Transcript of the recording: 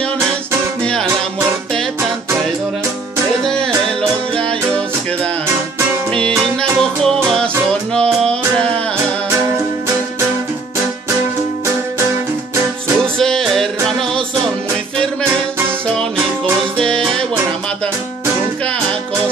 Ni a la muerte tan traidora, es de los gallos que da mi Navojoa Sonora. Sus hermanos son muy firmes, son hijos de buena mata, nunca.